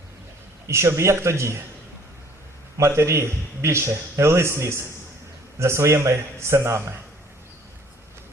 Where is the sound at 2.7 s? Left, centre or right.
Right.